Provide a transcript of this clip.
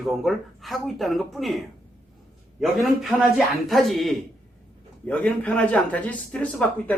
즐거운 걸 하고 있다는 것 뿐이에요. 여기는 편하지 않다지. 여기는 편하지 않다지 스트레스 받고 있다는.